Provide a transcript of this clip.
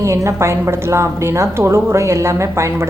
என்ன பயன்படுத்தலாம் அப்படின்னா தொழு உரம் எல்லாமே பயன்படுத்தலாம்.